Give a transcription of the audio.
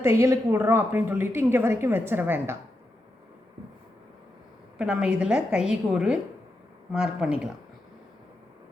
தையலுக்கு விடுறோம் அப்படின்னு சொல்லிட்டு இங்கே வரைக்கும் வச்சிட வேண்டாம். இப்போ நம்ம இதில் கைக்கு ஒரு மார்க் பண்ணிக்கலாம்.